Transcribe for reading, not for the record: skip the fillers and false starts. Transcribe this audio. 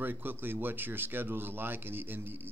Very quickly what your schedule is like, and